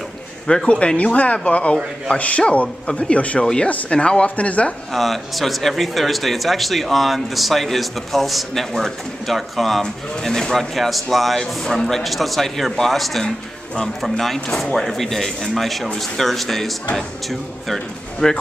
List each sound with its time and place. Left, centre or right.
0.7 s speech: left
4.9 s speech: centre
18.2 s speech: centre